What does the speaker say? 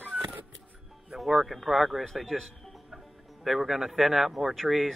The work in progress, they were going to thin out more trees.